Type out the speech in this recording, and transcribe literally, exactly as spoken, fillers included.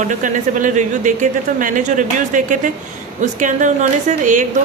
Order करने से पहले रिव्यू देखे थे, तो मैंने जो रिव्यूज़ देखे थे उसके अंदर उन्होंने सिर्फ एक दो।